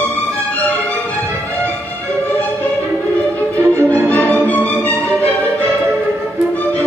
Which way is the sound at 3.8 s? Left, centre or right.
Left.